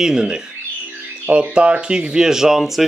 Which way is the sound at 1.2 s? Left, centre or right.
Right.